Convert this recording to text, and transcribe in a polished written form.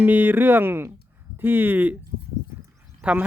มีเรื่องที่ ทำ